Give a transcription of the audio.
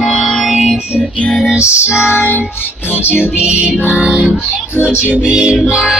Night, look at us shine. Could you be mine? Could you be mine?